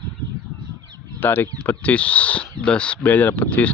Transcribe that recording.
તારીખ 25/10/2025.